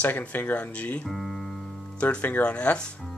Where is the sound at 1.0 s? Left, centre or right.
Centre.